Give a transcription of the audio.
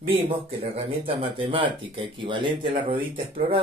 Vimos que la herramienta matemática equivalente a la ruedita exploradora